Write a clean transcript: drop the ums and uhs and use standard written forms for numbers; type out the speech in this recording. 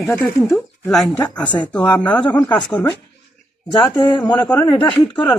এটাতে কিন্তু লাইনটা আছে। তো আপনারা যখন কাজ করবেন, যাতে মনে করেন এটা হিট করার